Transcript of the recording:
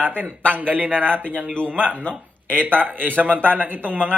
Natin, tanggalin na natin yung luma, no? Samantalang itong mga